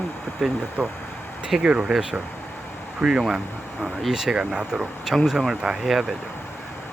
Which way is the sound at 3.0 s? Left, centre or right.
Centre.